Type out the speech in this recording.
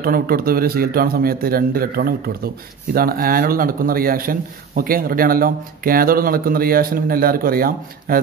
Electron വിട്ടുകൊടുത്തു. ഇവർ Cl2 ആണ് സമയത്ത് 2 ഇലക്ട്രോൺ വിട്ടുകൊടുത്തു. ഇതാണ് ആനോഡിൽ നടക്കുന്ന reaction. Okay, ready ആണല്ലോ. കാഥോഡിൽ നടക്കുന്ന റിയാക്ഷൻ പിന്നെ എല്ലാവർക്കും അറിയാം.